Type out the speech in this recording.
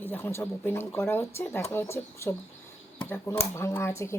এই যখন সব ওপেনিং করা হচ্ছে, দেখা হচ্ছে সব এটা কোনো ভাঙা আছে কি।